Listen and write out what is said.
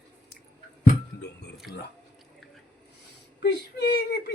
डोंगर तुझा. पिशवी.